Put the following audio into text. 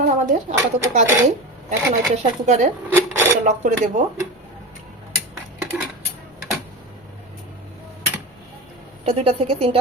আমাদের আপাতত কাজ নেই। এখন ওই প্রেশার কুকারে এটা লক করে দেব। এটা 2টা থেকে 3টা।